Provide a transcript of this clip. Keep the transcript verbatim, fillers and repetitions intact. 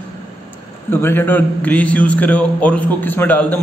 Lubricant और Greece use करें और उसको किस में डाल दें?